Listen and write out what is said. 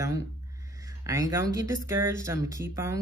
I ain't gonna get discouraged. I'm gonna keep on.